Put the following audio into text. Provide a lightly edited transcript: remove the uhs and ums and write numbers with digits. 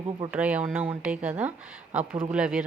పుట్ర ఏమన్నా ఉంటాయి కదా, ఆ పురుగులు అవి.